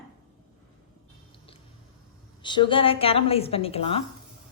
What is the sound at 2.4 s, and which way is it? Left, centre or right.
A woman's voice, centre.